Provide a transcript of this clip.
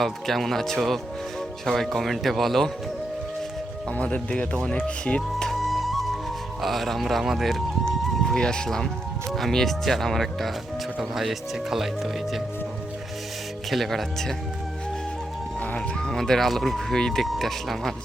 কেমন আছো সবাই কমেন্টে বলো। আমাদের দিকে তো অনেক শীত, আর আমরা আমাদের ভুঁই আসলাম। আমি এসছি আর আমার একটা ছোট ভাই এসছে খালাই, তো এই যে খেলে বেড়াচ্ছে। আর আমাদের আলুর ভুঁই দেখতে আসলাম আজ।